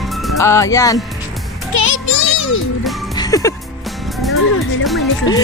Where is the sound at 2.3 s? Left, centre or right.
Left.